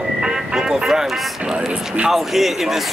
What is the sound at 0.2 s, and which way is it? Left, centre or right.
Music, centre.